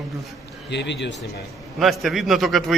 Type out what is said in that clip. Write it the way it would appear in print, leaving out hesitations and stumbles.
Я видео снимаю. Настя, видно только твои.